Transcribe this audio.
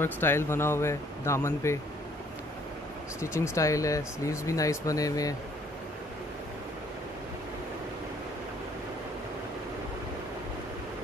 Style बना हुआ है दामन पे, स्टिचिंग स्टाइल है, स्लीव्स भी नाइस बने हुए हैं।